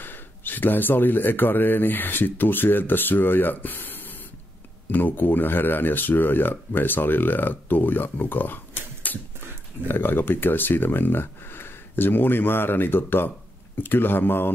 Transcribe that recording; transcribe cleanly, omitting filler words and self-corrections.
Sitten lähden salille eka reeni, sit tuu sieltä syö ja nukuun ja herään ja syö ja menen salille ja tuu ja nukaa. Aika pitkälle siitä mennään. Ja se mun unimäärä, niin kyllähän mä oon.